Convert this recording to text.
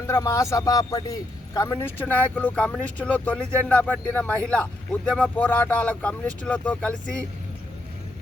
ఆంధ్ర మహాసభ అప్పటి కమ్యూనిస్టు నాయకులు, కమ్యూనిస్టులు తొలి జెండా పట్టిన మహిళ, ఉద్యమ పోరాటాలకు కమ్యూనిస్టులతో కలిసి.